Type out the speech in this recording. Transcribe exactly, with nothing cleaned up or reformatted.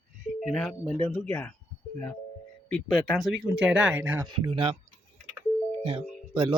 เห็นไหมครับเหมือนเดิมทุกอย่างนะครับ ปิดเปิดตามสวิตช์กุญแจได้นะครับ ดูนะครับ นะครับ เปิดรถ